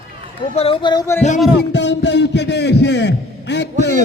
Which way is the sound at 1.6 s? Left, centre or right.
Left.